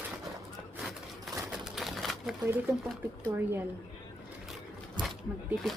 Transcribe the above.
So, pwede itong pang pictorial. Magpipictorial.